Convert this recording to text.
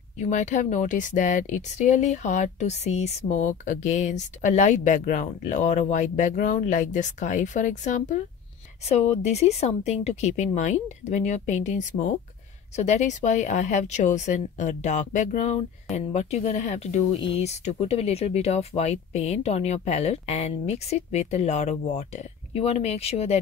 You might have noticed that it's really hard to see smoke against a light background or a white background like the sky, for example. So this is something to keep in mind when you're painting smoke. So that is why I have chosen a dark background. And what you're going to have to do is to put a little bit of white paint on your palette and mix it with a lot of water. You want to make sure that